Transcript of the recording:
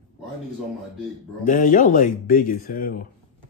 Why niggas on my dick, bro? Damn, your leg big as hell.